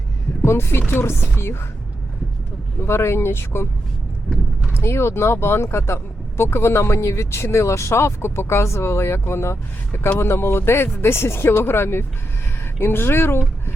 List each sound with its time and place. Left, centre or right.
0.4 s speech: left
2.8 s speech: left
4.3 s speech: centre
4.7 s speech: left